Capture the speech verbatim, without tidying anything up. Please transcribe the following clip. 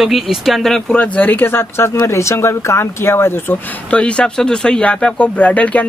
कि इसके अंदर में पूरा जरी के साथ साथ में रेशम का भी काम किया हुआ है दोस्तों। तो इस हिसाब से दोस्तों यहाँ पे आपको ब्राइडल के अंदर।